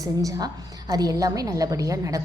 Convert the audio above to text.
செஞ்சால் அது எல்லாமே நல்லபடியாக நடக்கும்.